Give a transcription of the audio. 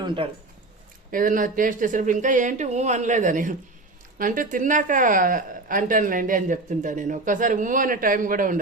ఉంటారు. ఏదైనా టేస్ట్ చేసేటప్పుడు ఇంకా ఏంటి ఊ అనలేదని అంటే తిన్నాక అంటానులేండి అని చెప్తుంటాను నేను. ఒక్కసారి ఊ అనే టైం కూడా ఉండదు.